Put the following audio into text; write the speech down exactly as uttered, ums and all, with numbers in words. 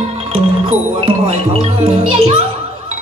ควรปล่อยเขาเถอะ อย่ายุ่ง